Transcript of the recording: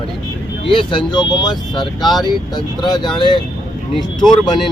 એ સંજોગોમાં સરકારી તંત્ર જાણે નિષ્ઠુર બની.